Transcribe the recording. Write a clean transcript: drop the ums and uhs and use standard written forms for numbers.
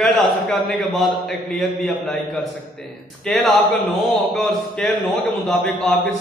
हासिल करने के बाद अहलियत भी अप्लाई कर सकते हैं। स्केल आपका 9 होगा और स्केल 9 के मुताबिक आपकी।